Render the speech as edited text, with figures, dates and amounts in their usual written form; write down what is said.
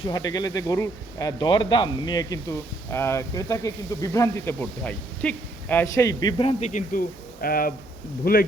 হাটে গেলে যে গরুর দরদাম নিয়ে কিন্তু ক্রেতাকে কিন্তু বিভ্রান্তিতে পড়তে হয়, ঠিক সেই বিভ্রান্তি কিন্তু ভুলে।